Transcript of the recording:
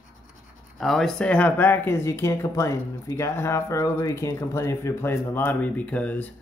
I always say half back is you can't complain. If you got half or over, you can't complain if you're playing the lottery because